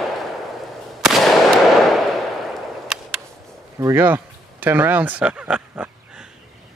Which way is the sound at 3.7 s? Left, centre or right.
Centre.